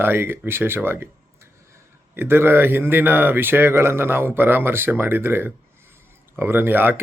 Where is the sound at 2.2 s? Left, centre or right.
Right.